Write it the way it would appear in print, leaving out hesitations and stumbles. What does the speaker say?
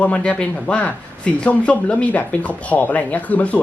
มันจะเป็นแบบว่าสีส้มๆ แล้วมีแบบเป็นขอบๆอะไรอย่างเงี้ยคือมันสวย